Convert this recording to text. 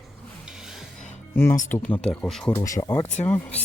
Наступна також хороша акція.